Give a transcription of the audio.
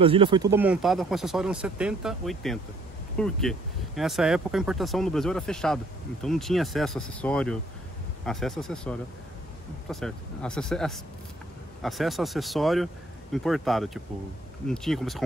Brasília foi toda montada com acessório anos 70, 80. Por quê? Nessa época a importação no Brasil era fechada, então não tinha acesso a acessório, tá certo, acesso a acessório importado, tipo, não tinha como você